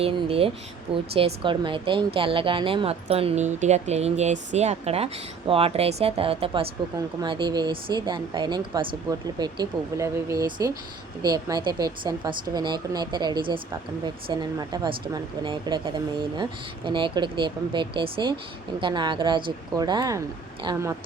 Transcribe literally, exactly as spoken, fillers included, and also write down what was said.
అయింది పూజ చేసుకోవడం అయితే. ఇంకెళ్ళగానే మొత్తం నీట్గా క్లీన్ చేసి అక్కడ వాటర్ వేసి, ఆ తర్వాత పసుపు కుంకుమ అది వేసి, దానిపైన ఇంక పసుపు బొట్లు పెట్టి పువ్వులు అవి వేసి దీపం అయితే పెట్టాను. ఫస్ట్ వినాయకుడిని అయితే రెడీ చేసి పక్కన పెట్టాను అనమాట. ఫస్ట్ మనకి వినాయకుడే కదా మెయిన్. వినాయకుడికి దీపం పెట్టేసి ఇంకా నాగరాజుకి కూడా మొత్తం.